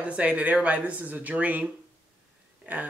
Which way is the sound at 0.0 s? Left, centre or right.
Right.